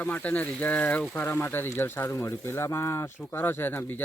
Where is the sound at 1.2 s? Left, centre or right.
Left.